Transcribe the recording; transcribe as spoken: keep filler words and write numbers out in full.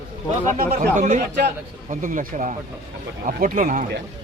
Token number పదమూడు లక్ష. పంతొమ్మిది లక్షలా అప్పట్లోనా?